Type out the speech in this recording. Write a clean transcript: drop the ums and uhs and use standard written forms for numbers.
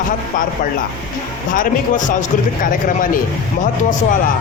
पार पडला. धार्मिक व सांस्कृतिक कार्यक्रमांनी महोत्सवाला.